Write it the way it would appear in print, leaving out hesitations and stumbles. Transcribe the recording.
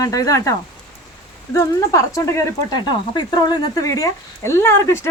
കേട്ടോ, ഇതാട്ടോ, ഇതൊന്ന് പറിച്ചോണ്ട് കയറിപ്പോട്ടെ കേട്ടോ. അപ്പോൾ ഇത്രയുള്ളൂ ഇന്നത്തെ വീഡിയോ. എല്ലാവർക്കും ഇഷ്ടം.